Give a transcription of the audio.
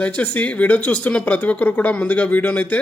దయచేసి వీడియో చూస్తున్న ప్రతి ఒక్కరు కూడా ముందుగా వీడియోనైతే